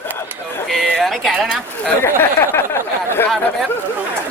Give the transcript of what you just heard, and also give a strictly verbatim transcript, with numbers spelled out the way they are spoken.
โอเคฮะ ไม่แก่แล้วนะ เอออ่านะเพชร